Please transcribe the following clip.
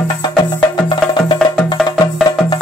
(no speech)